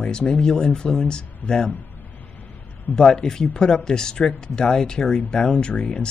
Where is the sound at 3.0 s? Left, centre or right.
Centre.